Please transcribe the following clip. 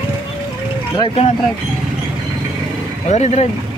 Drive ka na, drive. O, dali, drive.